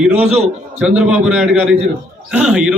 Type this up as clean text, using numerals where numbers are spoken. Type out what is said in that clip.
ఈరోజు చంద్రబాబు నాయుడు గారి.